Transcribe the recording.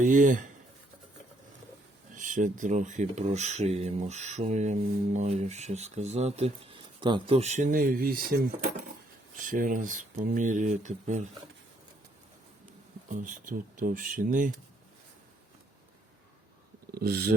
Є. Ще трохи прошиємо. Що я маю ще сказати? Так, товщини 8. Ще раз поміряю тепер. Ось тут товщини.